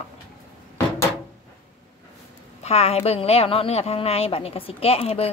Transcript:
ຜ່າໃຫ້เบิ่งแล้วเนาะเนื้อทางในบัดนี้ก็สิแกะให้เบิ่ง